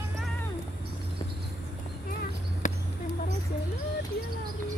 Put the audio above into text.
Lempar aja. Loh, dia lari.